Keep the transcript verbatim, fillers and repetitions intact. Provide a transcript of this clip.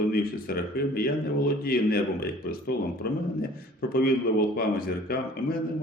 Поклонився серафими, я не володію небом, як престолом, про мене не проповідали волхвам і зіркам, у мене.